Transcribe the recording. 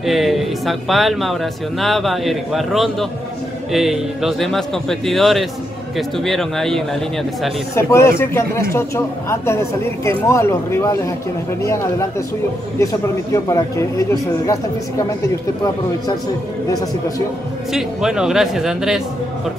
Isaac Palma, Horacio Nava, Eric Barrondo y los demás competidores que estuvieron ahí en la línea de salida. Se puede decir que Andrés Chocho, antes de salir, quemó a los rivales, a quienes venían adelante suyo, y eso permitió para que ellos se desgasten físicamente y usted pueda aprovecharse de esa situación. Sí, bueno, gracias Andrés, porque